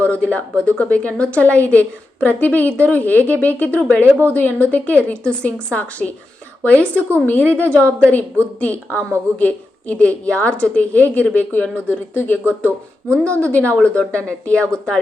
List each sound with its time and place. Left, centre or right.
0.0 s a woman's voice: left